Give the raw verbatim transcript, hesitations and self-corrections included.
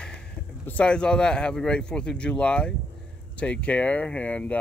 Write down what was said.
Besides all that, have a great fourth of July. Take care, and uh,